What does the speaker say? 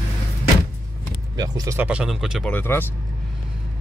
Mira, justo está pasando un coche por detrás.